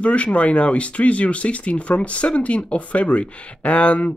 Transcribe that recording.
Version right now is 3.0.16 from 17th of February, and